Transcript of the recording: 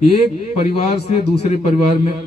एक परिवार से दूसरे परिवार में।